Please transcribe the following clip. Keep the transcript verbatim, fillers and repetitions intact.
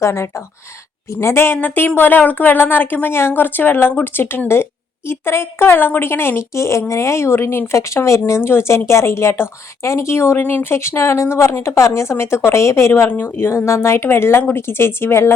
കേട്ടോ. പിന്നെ അത് എന്നത്തെയും പോലെ അവൾക്ക് വെള്ളം നിറയ്ക്കുമ്പോൾ ഞാൻ കുറച്ച് വെള്ളം കുടിച്ചിട്ടുണ്ട്. ഇത്രയൊക്കെ വെള്ളം കുടിക്കണ എനിക്ക് എങ്ങനെയാണ് യൂറിൻ ഇൻഫെക്ഷൻ വരുന്നതെന്ന് ചോദിച്ചാൽ എനിക്കറിയില്ല കേട്ടോ. ഞാൻ എനിക്ക് യൂറിൻ ഇൻഫെക്ഷൻ ആണെന്ന് പറഞ്ഞിട്ട് പറഞ്ഞ സമയത്ത് കുറേ പേര് പറഞ്ഞു, നന്നായിട്ട് വെള്ളം കുടിക്ക് ചേച്ചി, വെള്ളം.